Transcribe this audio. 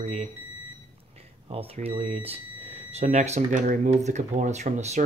All three leads. So next I'm going to remove the components from the circuit.